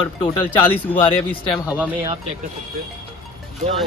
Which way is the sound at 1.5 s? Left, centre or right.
Centre.